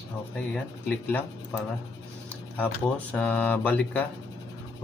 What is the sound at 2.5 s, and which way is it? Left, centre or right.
Speech, centre.